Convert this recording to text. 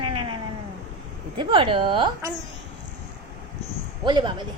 উঠে পড়ো। ওলে বাবা।